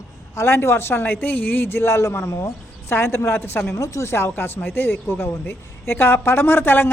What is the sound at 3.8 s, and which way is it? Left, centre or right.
A man's voice, left.